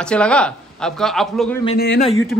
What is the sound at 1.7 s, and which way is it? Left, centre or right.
Speech, left.